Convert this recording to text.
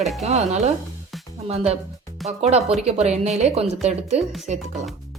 கிடைக்கும். அதனால் நம்ம அந்த பக்கோடா பொரிக்க போகிற எண்ணெயிலே கொஞ்சத்தை எடுத்து சேர்த்துக்கலாம்.